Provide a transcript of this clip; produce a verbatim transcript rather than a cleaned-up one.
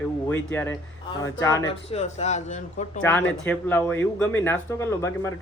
એવું હોય ત્યારે અ, ચા ને ચા ને થેપલા હોય એવું ગમે નાસ્તો કરી લો. બાકી મારે.